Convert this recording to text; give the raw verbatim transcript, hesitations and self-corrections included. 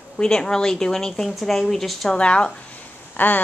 We didn't really do anything today. We just chilled out. Um,